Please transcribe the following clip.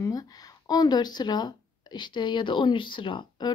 14 sıra işte ya da 13 sıra.